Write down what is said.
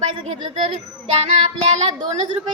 रुपयाचं घेतलं तर त्यांना आपल्याला 2च रुपये.